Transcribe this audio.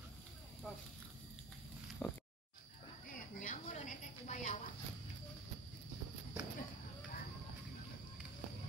Nyamur eta ku bayawa.